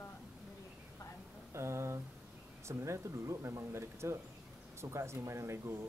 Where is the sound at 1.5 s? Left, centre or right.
Right.